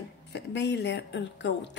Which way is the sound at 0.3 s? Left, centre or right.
Left.